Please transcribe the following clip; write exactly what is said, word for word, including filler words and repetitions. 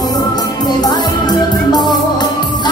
Để vai ước màu.